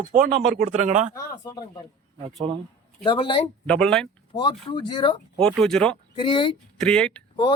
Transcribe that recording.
Phone number கொடுத்துருங்கண்ணா. சொல்கிறேங்க பாருங்க. சொல்லுங்க. 99 99 420 420 38 38.